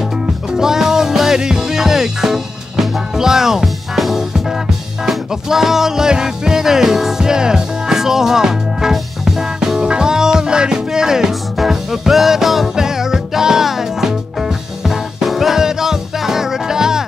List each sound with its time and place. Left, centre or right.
0.6 s music: centre